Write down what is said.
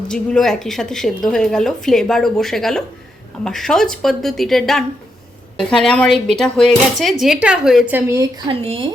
সবজিগুলো একই সাথে সেদ্ধ হয়ে গেল, ফ্লেভারও বসে গেল। আমার সহজ পদ্ধতিটা ডান। এখানে আমার এই বেটা হয়ে গেছে। যেটা হয়েছে আমি এখানে